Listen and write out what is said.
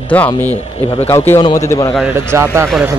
আমি এভাবে কাউকেই অনুমতি দেবো না, কারণ এটা যা তা করে।